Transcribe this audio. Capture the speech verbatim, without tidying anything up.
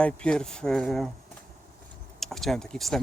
Najpierw e, chciałem taki wstęp.